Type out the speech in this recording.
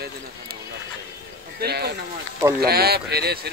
بالکل نواں۔ اللہ معاف کرے۔